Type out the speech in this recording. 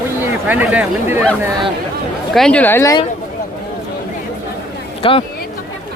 Finally મંદિરે અને કઈ જો હાલ. કાં?